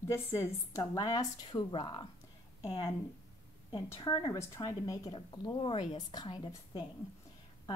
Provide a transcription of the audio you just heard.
This is the last hurrah. And Turner was trying to make it a glorious kind of thing.